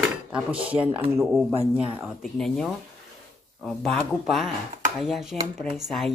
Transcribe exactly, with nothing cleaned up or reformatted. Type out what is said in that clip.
Tapos yan ang looban niya. O, tignan nyo. O, bago pa. Kaya syempre, sayang.